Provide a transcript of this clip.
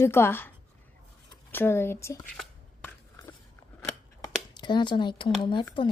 줄 거야. 줄어들겠지? 그나저나 이 통 너무 예쁘네.